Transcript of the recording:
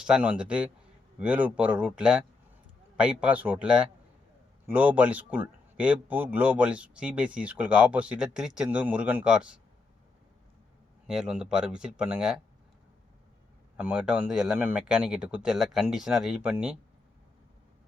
Stand வந்துட்டு வேலூர் போகிற ரூட்டில், பைபாஸ் ரோட்டில், global school, Veppur global CBSE ஸ்கூலுக்கு ஆப்போசிட்டில் திருச்செந்தூர் முருகன் கார்ஸ். நேரில் வந்து பாரு, விசிட் பண்ணுங்கள். நம்மக்கிட்ட வந்து எல்லாமே மெக்கானிக்கிட்ட கொடுத்து எல்லாம் கண்டிஷனாக ரெடி பண்ணி.